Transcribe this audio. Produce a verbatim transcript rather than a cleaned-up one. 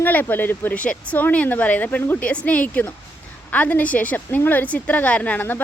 നിങ്ങളെപ്പോലെ ഒരു പുരുഷൻ സോണി എന്ന് പറയുന്ന പെൺകുട്ടിയെ സ്നേഹിക്കുന്നു. അതിനുശേഷം നിങ്ങളൊരു ചിത്രകാരനാണെന്ന്.